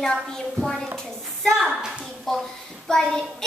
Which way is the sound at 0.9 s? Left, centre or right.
Centre.